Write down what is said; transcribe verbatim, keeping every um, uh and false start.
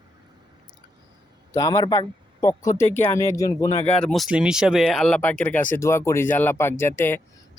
তো আমার পাক পক্ষ থেকে আমি একজন গুনাহগার মুসলিম হিসেবে আল্লাহ পাকের কাছে দোয়া করি যে আল্লাহ পাক যাতে।